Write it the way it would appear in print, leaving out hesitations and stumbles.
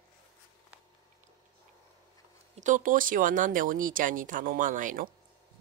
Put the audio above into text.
糸通しはなんでお兄ちゃんに頼まないの？